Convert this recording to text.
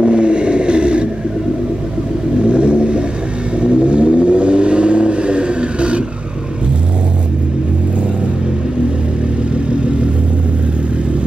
(no speech)